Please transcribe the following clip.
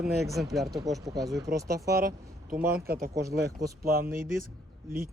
Екземпляр також показую, проста фара, туманка, також легкосплавний диск, літній.